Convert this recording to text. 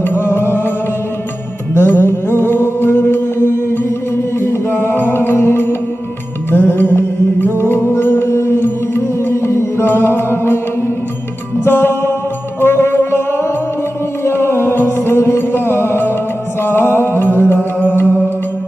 धारे, दरी डोंगरी राणे, दरी डोंगरी राणे, जा ओलांडून या सरिता सागरा.